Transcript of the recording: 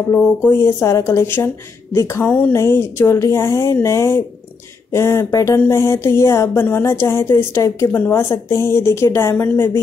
आप लोगों को ये सारा कलेक्शन दिखाऊं। नई ज्वेलरियां हैं, नए पैटर्न में है, तो ये आप बनवाना चाहें तो इस टाइप के बनवा सकते हैं। ये देखिए डायमंड में भी।